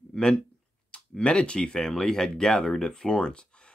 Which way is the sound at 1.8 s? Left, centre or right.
Centre.